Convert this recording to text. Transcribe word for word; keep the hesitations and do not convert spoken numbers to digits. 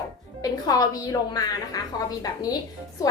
เป็นคอ V ลงมานะคะ คอ V แบบนี้ส่วน